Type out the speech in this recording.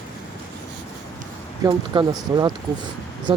Piątka nastolatków.